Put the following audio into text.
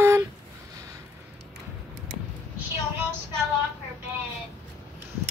She almost fell off her bed.